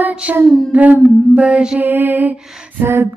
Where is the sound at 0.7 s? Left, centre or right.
Right.